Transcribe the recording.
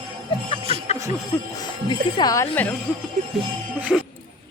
This is Aalmaram.